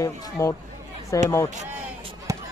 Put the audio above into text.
1 C1.